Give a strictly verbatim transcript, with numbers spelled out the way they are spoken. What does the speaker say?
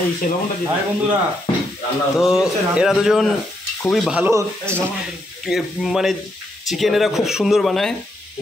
High বন্ধুরা, তো এরা দুজন খুবই ভালো, মানে চিকেন এরা খুব সুন্দর বানায়।